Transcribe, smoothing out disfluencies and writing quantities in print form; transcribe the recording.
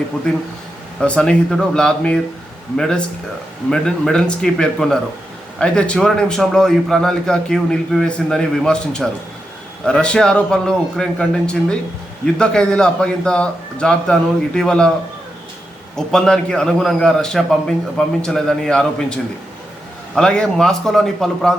Putin సన్నిహితుడు Vladimir Medinsky పేర్కొన్నారు. అయితే చివరి నిమిషంలో ఈ ప్రణాళిక కీవ్ నిలిపివేసిందని విమర్శించారు. రష్యా ఆరోపణలు ఉక్రెయిన్ ఖండించింది. యుద్ధ ఖైదీల అప్పగింత జాబితాను ఇటీవల ఒప్పందానికి అనుగుణంగా రష్యా పంపించలేదని ఆరోపించింది. అలాగే మాస్కోలోని పలు ప్రాంతాలు.